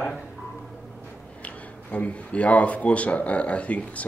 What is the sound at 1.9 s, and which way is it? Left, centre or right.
Speech, left.